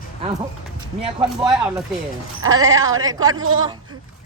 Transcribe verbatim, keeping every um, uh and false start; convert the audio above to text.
เอาเมียคอนบอยเอาละเต เอาแล้วได้ก้อนหมู